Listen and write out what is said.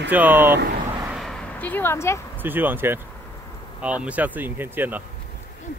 就继续往前，继续往前。好，我们下次影片见了。